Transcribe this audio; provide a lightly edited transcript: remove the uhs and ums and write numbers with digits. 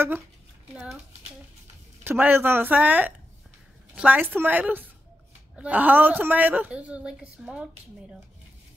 No. Tomatoes on the side? Sliced tomatoes? A whole tomato? It was like a small tomato.